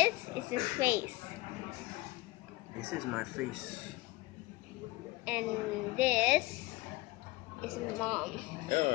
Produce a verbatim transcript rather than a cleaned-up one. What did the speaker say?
This is his face. This is my face. And this is mom. Oh.